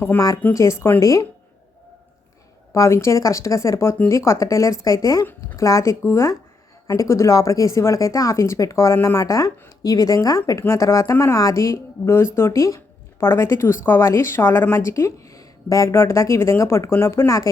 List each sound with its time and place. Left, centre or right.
0.5 s speech: left
2.7 s speech: left
9.2 s speech: left